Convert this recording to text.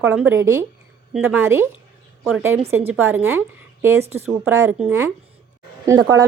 குழம்பு ரெடி. இந்த மாதிரி ஒரு டைம் செஞ்சு பாருங்கள், டேஸ்ட்டு சூப்பராக இருக்குங்க. இந்த குழம்பு.